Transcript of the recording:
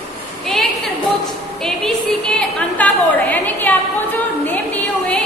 एक त्रिभुज ABC के अंतःकोण है, यानी कि आपको जो नेम दिए हुए हैं।